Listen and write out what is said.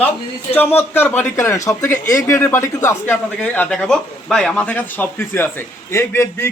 চমৎকার batik collection, সব থেকে এ গ্রেডের বাটিক কিন্তু আজকে আপনাদেরকে দেখাবো। ভাই, আমাদের কাছে সব কিছু আছে, A grade, B.